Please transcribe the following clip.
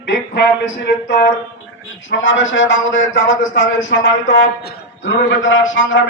বিক্ষোভ মিছিল উত্তর সমাবেশে বাংলাদেশ জামাত ইসলামের সম্মানিত ধুনট উপজেলার সংগ্রামী।